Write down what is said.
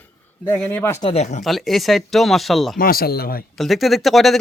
দেখেন এই পাঁচটা দেখেন। তাহলে এই সাইডটাও মাশাআল্লাহ। মাশাআল্লাহ ভাই। তাহলে দেখতে দেখতে কয়টা?